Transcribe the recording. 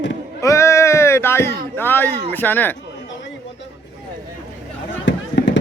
အေးတာကြီးတာကြီးမရှန်နဲ့။